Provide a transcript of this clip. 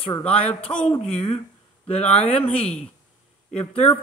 I have told you that I am he. If therefore